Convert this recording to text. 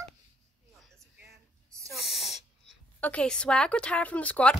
Not this again. So okay, Swag retired from the squad.